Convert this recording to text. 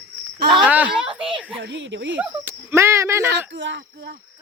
เดี๋ยวดิเดี๋ยวดิ แม่นะ เกลือเกลือ